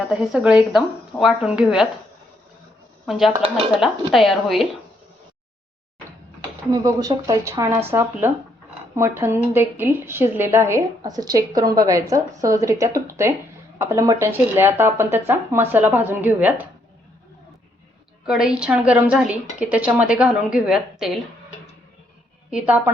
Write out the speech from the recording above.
आता हे सगळं एकदम वाटून घेऊयात, म्हणजे आपला मसाला तयार होईल. तुम्ही बघू शकता छान असं आपलं मटण देखील शिजलेलं आहे. असं चेक करून बघायचं, सहजरित्या तुटतंय. आपलं मटण शिजलंय. आता आपण त्याचा मसाला भाजून घेऊयात. कढई छान गरम झाली की त्याच्यामध्ये घालून घेऊयात तेल. इथं आपण